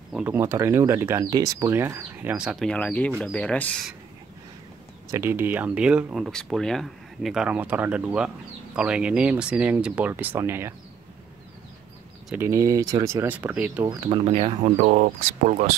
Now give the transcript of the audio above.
Untuk motor ini udah diganti spoolnya, yang satunya lagi udah beres. Jadi diambil untuk spoolnya. Ini karena motor ada dua. Kalau yang ini mesinnya yang jebol pistonnya ya. Jadi ini ciri-cirinya seperti itu teman-teman ya untuk spool gosong.